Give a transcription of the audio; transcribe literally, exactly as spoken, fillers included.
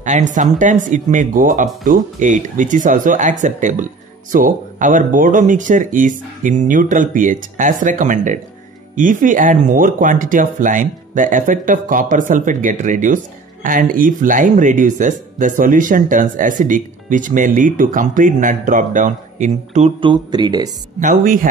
And sometimes it may go up to eight, which is also acceptable. So our Bordeaux mixture is in neutral pH as recommended. If we add more quantity of lime, the effect of copper sulfate get reduced, and if lime reduces, the solution turns acidic, which may lead to complete nut drop down in two to three days. Now we have